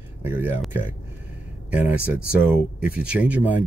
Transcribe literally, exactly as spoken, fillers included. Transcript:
I go, yeah, okay. And I said, so if you change your mind,